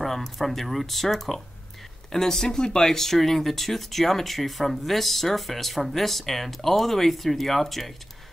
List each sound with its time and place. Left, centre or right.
0.0 s speech: centre